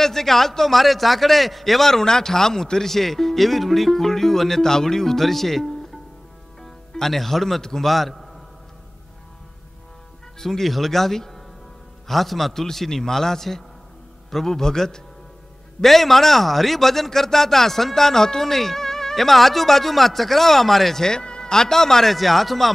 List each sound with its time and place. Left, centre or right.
0.0 s a man's voice: centre
10.4 s a man's voice: centre
15.8 s a man's voice: centre
21.0 s speech: left
22.1 s speech: centre